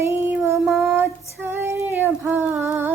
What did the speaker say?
मात्सर्यभाव।